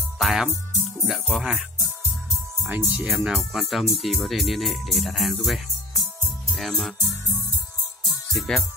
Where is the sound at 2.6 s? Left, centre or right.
Right.